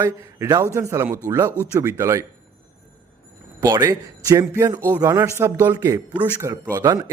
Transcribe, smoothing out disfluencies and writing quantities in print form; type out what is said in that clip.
রাউজান সালামতুল্লাহ উচ্চ বিদ্যালয়। পরে চ্যাম্পিয়ন ও রানার্স আপ দলকে পুরস্কার প্রদান।